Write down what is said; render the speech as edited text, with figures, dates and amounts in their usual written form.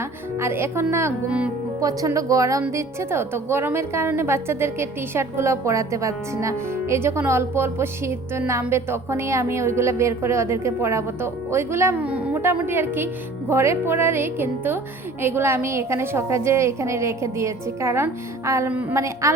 আর এখন না প্রচণ্ড গরম দিচ্ছে, তো তো গরমের কারণে বাচ্চাদেরকে টি শার্টগুলো পরাতে পারছি না। এই যখন অল্প অল্প শীত নামবে তখনই আমি ওইগুলো বের করে ওদেরকে পরাবো। তো ওইগুলা মোটামুটি আর কি ঘরে পরারই, কিন্তু এগুলো আমি এখানে সকালে এখানে রেখে দিয়েছি, কারণ আর মানে।